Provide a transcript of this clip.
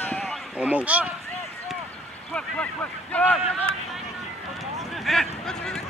Almost.